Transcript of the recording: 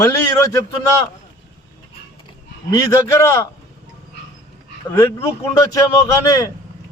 మళ్ళీ ఈరోజు చెప్తున్నా, మీ దగ్గర రెడ్ బుక్ ఉండొచ్చేమో కానీ.